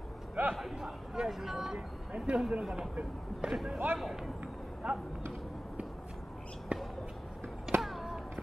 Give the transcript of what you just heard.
멘트 흔드는 거 같아. 아이고.